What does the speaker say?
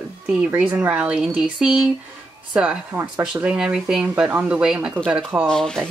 The Raisin Rally in DC. So I worked special day and everything, but on the way, Michael got a call that